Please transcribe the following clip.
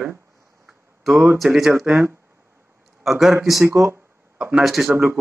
तो चलिए चलते हैं। अगर किसी को अपना STCW।